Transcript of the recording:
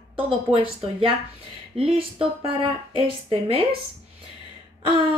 Todo puesto ya, listo para este mes.